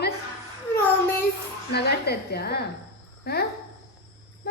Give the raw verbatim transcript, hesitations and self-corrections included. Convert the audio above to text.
Promise. ನಗಾಡ್ತಾ ಇರ್ತೀಯಾ? ಹಾಂ.